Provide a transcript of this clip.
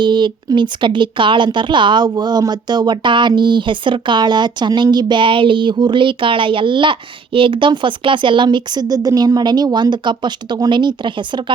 Means ಕಡ್ಲೆ ಕಾಳು ಅಂತಾರಲ್ಲ ಅವು, ಮತ್ತು ವಟಾಣಿ, ಹೆಸ್ರು ಕಾಳು, ಚನ್ನಂಗಿ ಬ್ಯಾಳೆ, ಹುರ್ಳಿ ಕಾಳು ಎಲ್ಲ ಏಕ್ದಮ್ ಫಸ್ಟ್ ಕ್ಲಾಸ್ ಎಲ್ಲ ಮಿಕ್ಸ್ ಇದ್ದದ್ದನ್ನು ಏನು ಮಾಡೇನಿ, ಒಂದು ಕಪ್ ಅಷ್ಟು ತೊಗೊಂಡೇನಿ. ಈ ಥರ ಹೆಸ್ರು ಕಾಳು.